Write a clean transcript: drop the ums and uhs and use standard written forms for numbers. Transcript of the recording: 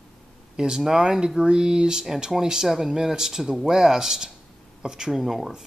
is 9 degrees and 27 minutes to the west of true north.